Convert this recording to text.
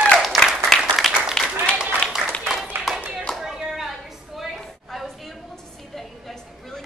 All right, guys, stand right here for your scores. I was able to see that you guys really